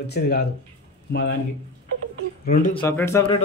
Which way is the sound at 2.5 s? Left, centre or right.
Left.